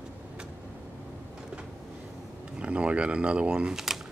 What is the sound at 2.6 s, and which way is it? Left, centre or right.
Speech, centre.